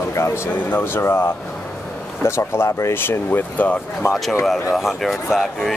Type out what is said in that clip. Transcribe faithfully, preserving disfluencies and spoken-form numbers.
Obviously, and those are uh, that's our collaboration with uh, Camacho out of the Honduran factory.